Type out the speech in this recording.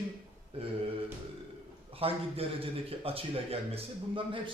Hangi derecedeki açıyla gelmesi, bunların hepsi.